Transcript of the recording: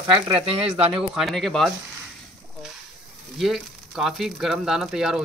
Effect रहते हैं इस दाने को खाने के बाद। ये काफ़ी गर्म दाना तैयार हो।